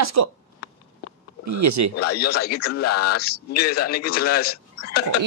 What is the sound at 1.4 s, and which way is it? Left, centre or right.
Speech, right.